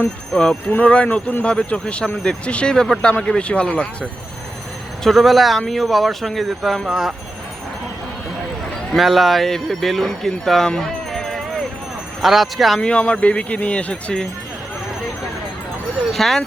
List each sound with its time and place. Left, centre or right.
0.3 s speech: centre
5.0 s speech: centre
8.9 s speech: centre
10.7 s music: centre
12.2 s speech: centre
12.8 s speech: centre
16.1 s speech: centre